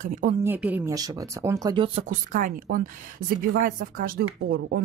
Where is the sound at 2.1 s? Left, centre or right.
Right.